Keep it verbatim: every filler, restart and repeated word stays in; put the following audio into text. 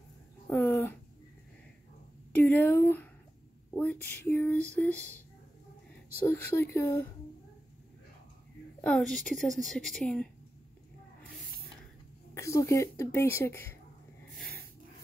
Uh, Dudo, which year is this? This looks like a, oh, just two thousand sixteen. Cause look at the basic.